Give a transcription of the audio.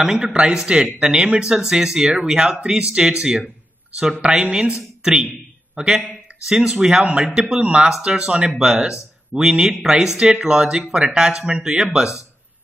Coming to Tristate, the name itself says here we have three states here. So tri means three. Okay. Since we have multiple masters on a bus, we need tristate logic for attachment to a bus.